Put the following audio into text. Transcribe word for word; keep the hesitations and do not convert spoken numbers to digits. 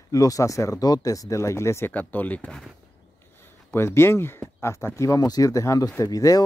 los sacerdotes de la Iglesia Católica. Pues bien, hasta aquí vamos a ir dejando este video.